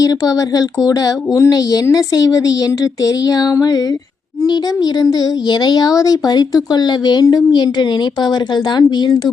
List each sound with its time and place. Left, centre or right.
0.0 s speech: left